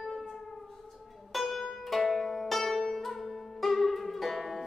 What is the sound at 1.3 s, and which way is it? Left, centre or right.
Music, centre.